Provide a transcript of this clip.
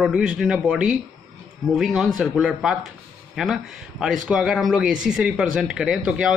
Produced in a body moving on circular path, है ना। और इसको अगर हम लोग AC से रिप्रेजेंट करें तो क्या हो